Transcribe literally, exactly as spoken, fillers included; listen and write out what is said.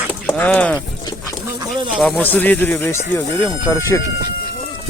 Ha. Bak mısır yediriyor, besliyor. Görüyor musun? Karışık.